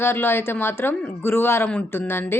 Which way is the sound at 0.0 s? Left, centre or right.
Left.